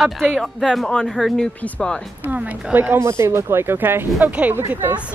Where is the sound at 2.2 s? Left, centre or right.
Right.